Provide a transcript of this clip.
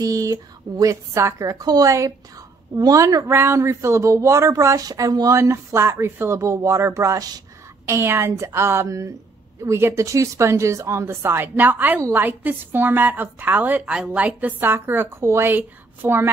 With Sakura Koi, one round refillable water brush and one flat refillable water brush. And we get the two sponges on the side. Now, I like this format of palette. I like the Sakura Koi format.